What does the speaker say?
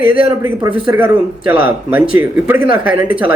ఏదేమైనప్పటికీ ప్రొఫెసర్ గారు చాలా మంచి, ఇప్పటికీ నాకు ఆయన అంటే చాలా